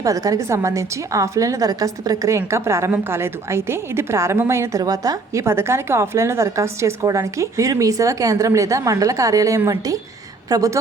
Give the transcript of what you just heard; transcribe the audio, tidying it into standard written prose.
ఈ పథకానికి సంబంధించి ఆఫ్లైన్లో దరఖాస్తు ప్రక్రియ ఇంకా ప్రారంభం కాలేదు. అయితే ఇది ప్రారంభమైన తరువాత ఈ పథకానికి ఆఫ్లైన్లో దరఖాస్తు చేసుకోవడానికి మీరు మీ సేవా కేంద్రం లేదా మండల కార్యాలయం వంటి ప్రభుత్వ